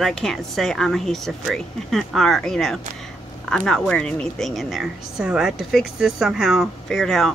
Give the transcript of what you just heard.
I can't say I'm adhesive free or, you know, I'm not wearing anything in there. So I have to fix this somehow, figure it out.